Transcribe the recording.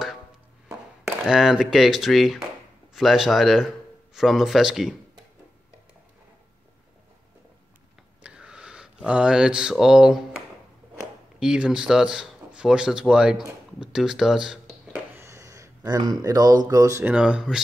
And the KX3 flash hider from Noveske. It's all even studs, 4 studs wide with 2 studs, and it all goes in a